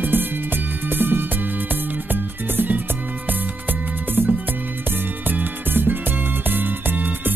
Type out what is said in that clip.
(no speech)